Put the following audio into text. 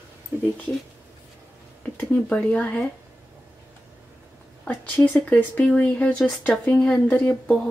ये देखिए कितनी बढ़िया है, अच्छे से क्रिस्पी हुई है। जो स्टफिंग है अंदर ये बहुत।